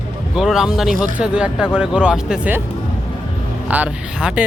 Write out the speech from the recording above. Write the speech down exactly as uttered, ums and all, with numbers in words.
গরুর আমদানি হচ্ছে, দু একটা করে গরু আসতেছে। আর হাটে।